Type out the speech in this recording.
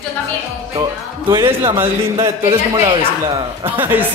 Yo también. Tú eres la más linda, tú eres como la.